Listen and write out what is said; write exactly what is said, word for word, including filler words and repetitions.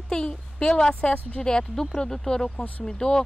Tem, pelo acesso direto do produtor ao consumidor.